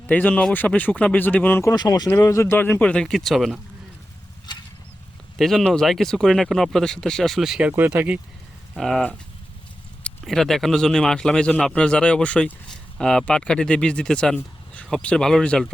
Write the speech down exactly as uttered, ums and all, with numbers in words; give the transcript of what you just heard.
তো এই জন্য অবশ্যই আপনি শুকনা বীজ যদি বানান কোনো সমস্যা নেই, এভাবে যদি দশ দিন পরে থাকে কিচ্ছু হবে না। তো এই জন্য যাই কিছু করি না কেন আপনাদের সাথে আসলে শেয়ার করে থাকি, এটা দেখানোর জন্য আমি আসলাম। এই জন্য আপনারা যারাই অবশ্যই পাটকাঠিতে বীজ দিতে চান সবচেয়ে ভালো রেজাল্ট।